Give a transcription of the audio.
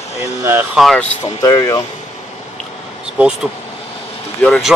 In Hearst, Ontario. Supposed to, you're a